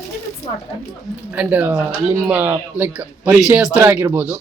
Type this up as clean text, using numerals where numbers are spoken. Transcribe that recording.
And ನಿಮ್ಮ like ಪರಿಚಯಸ್ಥರಾಗಿರ್ಬೋದು.